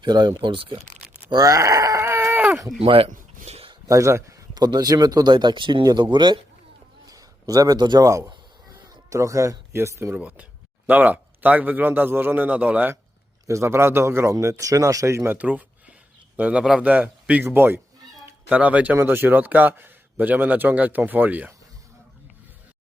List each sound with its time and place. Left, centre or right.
0.0 s speech: right
1.3 s speech: right
2.0 s a sound: right
3.8 s speech: right
4.5 s speech: right
5.8 s speech: right
7.1 s a sound: right
7.8 s speech: right
8.0 s speech: right
9.7 s speech: right
10.2 s a man's voice: centre
13.5 s speech: right
15.4 s a sound: centre
16.4 s a man's voice: centre